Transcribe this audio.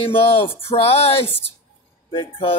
Of Christ, because